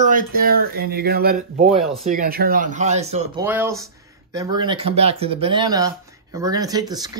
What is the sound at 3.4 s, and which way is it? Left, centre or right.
Speech, centre.